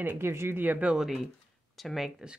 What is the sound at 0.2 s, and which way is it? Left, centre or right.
Speech, right.